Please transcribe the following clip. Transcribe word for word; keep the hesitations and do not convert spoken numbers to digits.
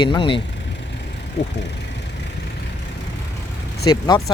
นมั่งนี่ โอ้โห สิบน็อต